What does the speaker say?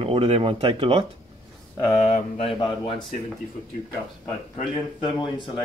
Order them on Takealot. They're about 170 for 2 cups, but brilliant thermal insulation.